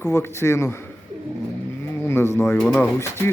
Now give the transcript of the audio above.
Вакцину. Ну, не знаю, вона густіша.